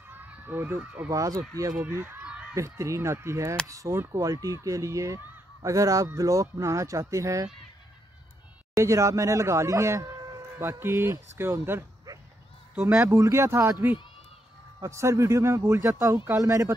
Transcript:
और जो आवाज़ होती है वो भी बेहतरीन आती है। साउंड क्वालिटी के लिए अगर आप व्लॉग बनाना चाहते हैं, ये जनाब मैंने लगा ली है। बाकी इसके अंदर तो मैं भूल गया था, आज भी अक्सर वीडियो में मैं भूल जाता हूँ। कल मैंने।